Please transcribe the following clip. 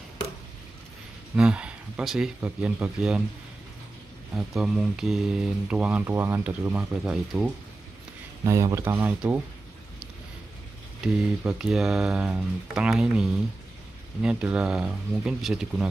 Nah, apa sih bagian-bagian atau mungkin ruangan-ruangan dari rumah petak itu? Nah, yang pertama itu di bagian tengah ini adalah mungkin bisa digunakan.